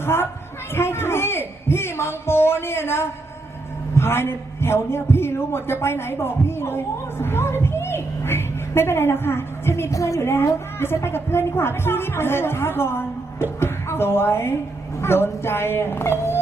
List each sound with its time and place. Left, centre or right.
0.0 s a woman's voice: left